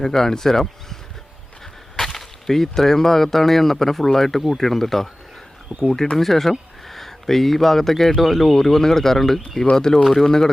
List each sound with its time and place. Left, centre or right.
0.0 s speech: centre
2.0 s speech: centre
6.1 s speech: centre
9.7 s speech: left
10.0 s speech: centre